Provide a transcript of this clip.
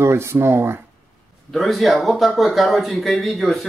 Снова. Друзья, вот такое коротенькое видео.